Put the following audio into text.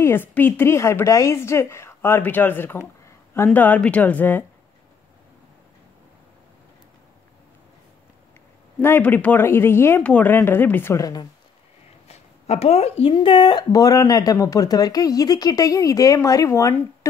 sp3 hybridized orbitals இருக்கும். அந்த ஆர்பிட்டால்ஸை நான் இப்படி போடுறேன். இதை ஏன் போடுறேன்றது இப்படி சொல்கிறேன் நான். அப்போது இந்த போரான் ஆட்டமை பொறுத்த வரைக்கும் இதுக்கிட்டையும் இதே மாதிரி 1.